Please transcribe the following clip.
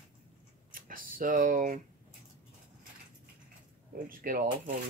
So, let me just get all of them.